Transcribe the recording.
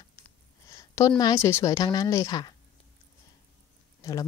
ต้นไม้สวยๆทั้งนั้นเลยค่ะ เดี๋ยวเรา